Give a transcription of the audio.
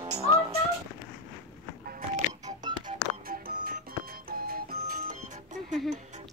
Oh no!